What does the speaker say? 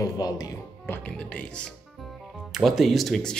Value back in the days. What they used to exchange.